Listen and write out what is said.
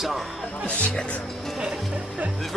Shit.